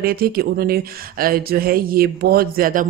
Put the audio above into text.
रहे थे कि उन्होंने जो है ये बहुत ज़्यादा।